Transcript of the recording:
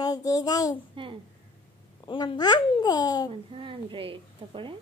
99. হ্যাঁ। 100. 100। তারপরে?